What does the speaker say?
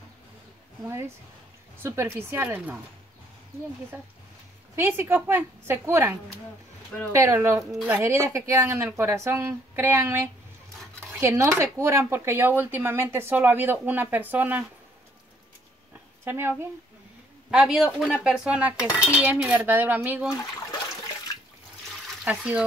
¿Cómo se dice? Superficiales, no. Bien, quizás. Físicos, pues, se curan. Pero las heridas que quedan en el corazón, créanme, que no se curan, porque yo últimamente solo ha habido una persona. ¿Se me bien? Ha habido una persona que sí es mi verdadero amigo. Ha sido